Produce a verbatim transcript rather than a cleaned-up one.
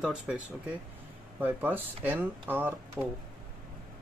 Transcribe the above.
Without space. Okay, bypass N R O.